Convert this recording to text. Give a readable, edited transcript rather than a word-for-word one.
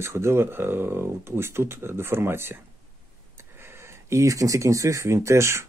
Происходила ось тут деформація. І в кінці кінців він теж.